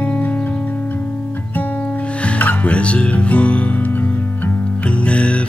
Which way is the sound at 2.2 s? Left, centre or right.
Left.